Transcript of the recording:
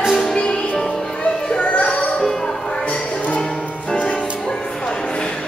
Hey, girl. How are you? Sporty Spice.